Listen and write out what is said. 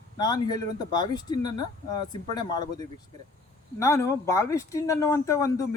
ನಾನು ಹೇಳಿರುವಂಥ ಬಾವಿಸ್ಟಿನನ್ನು ಸಿಂಪಡಣೆ ಮಾಡ್ಬೋದು ವೀಕ್ಷಕರೇ. ನಾನು ಬಾವಿಸ್ಟಿನ್ ಅನ್ನುವಂಥ ಒಂದು.